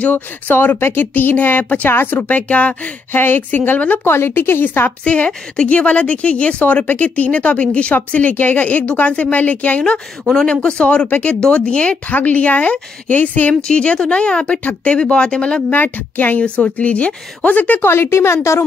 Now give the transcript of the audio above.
जो 100 रुपए के 3 है, 50 रुपए का है एक सिंगल, मतलब क्वालिटी के हिसाब से है। तो ये वाला देखिए, ये 100 रुपए के 3 है, तो आप इनकी शॉप से लेके आएगा। एक दुकान से मैं लेके आई हूँ ना, उन्होंने हमको 100 रुपए के 2 दिए, ठग लिया है। यही सेम चीज है। तो ना यहाँ पे ठगते भी बहुत है, मतलब मैं ठग के आई हूँ, सोच लीजिए। हो सकता है क्वालिटी में अंतर हो।